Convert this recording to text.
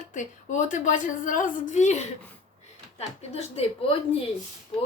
О, ти бачиш зразу дві. Так, підожди, по одній. По